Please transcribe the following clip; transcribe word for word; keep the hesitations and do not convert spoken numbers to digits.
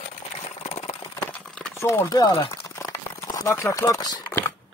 Sool peale. Laks, laks, laks.